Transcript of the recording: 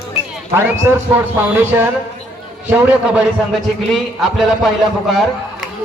Hadapsar sports foundation शौर्य कबड्डी संघ चिखली, आपल्याला पहिला पुकार.